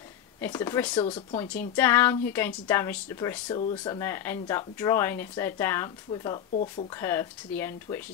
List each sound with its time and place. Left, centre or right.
0.4 s speech: centre
6.5 s speech: left
7.0 s speech: centre